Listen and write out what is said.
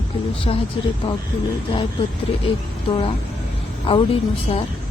Kilo, शहाजिरे पाव kilo, जायपत्री 1 तोळा, आवडीनुसार.